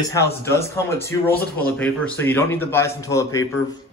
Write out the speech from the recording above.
This house does come with 2 rolls of toilet paper, so you don't need to buy some toilet paper.